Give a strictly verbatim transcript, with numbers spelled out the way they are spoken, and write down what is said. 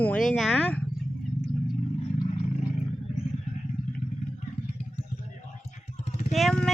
เลยนะ เนี่ยแม่